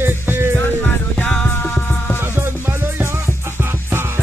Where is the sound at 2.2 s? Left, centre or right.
Right.